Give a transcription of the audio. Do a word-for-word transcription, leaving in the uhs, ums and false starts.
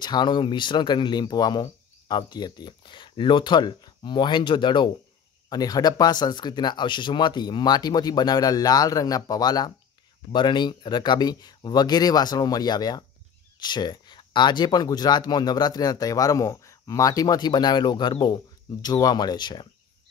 છાણોનું મિશ્રણ કરીને લીંપવામાં આવતી હતી. લોથલ, મોહેન્જો દડો અને હડપ્પા સંસ્કૃતિના અવશેષોમાંથી માટીમાંથી બનાવેલા લાલ રંગના પવાલા, બરણી, રકાબી વગેરે વાસણો મળી આવ્યા છે. આજે પણ ગુજરાતમાં નવરાત્રિના તહેવારોમાં માટીમાંથી બનાવેલો ગરબો જોવા મળે છે.